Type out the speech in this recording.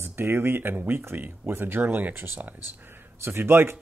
Daily and weekly with a journaling exercise. So if you'd like,